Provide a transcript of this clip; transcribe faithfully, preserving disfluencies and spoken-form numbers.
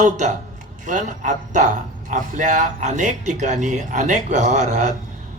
नव्हता, पण आत्ता आपल्या अनेक ठिकाणी अनेक व्यवहारात.